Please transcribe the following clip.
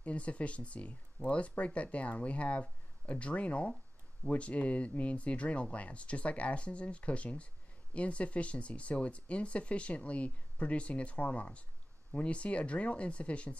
Insufficiency. Well, let's break that down. We have adrenal, which means the adrenal glands, just like Addison's and Cushing's. Insufficiency, so it's insufficiently producing its hormones. When you see adrenal insufficiency,